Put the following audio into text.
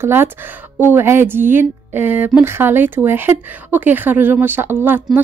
وعاديين من خليط واحد، وكيخرجوا ما شاء الله.